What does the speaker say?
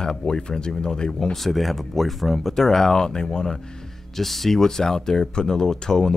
Have boyfriends, even though they won't say they have a boyfriend, but they're out and they want to just see what's out there, putting a little toe in the